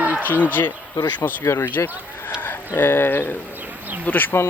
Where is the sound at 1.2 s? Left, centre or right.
Left.